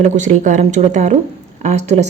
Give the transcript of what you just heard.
శ్రీకారం చుడతారు. ఆస్తుల.